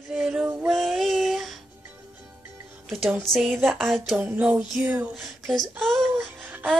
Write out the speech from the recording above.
It away. But don't say that I don't know you, 'cause oh, I.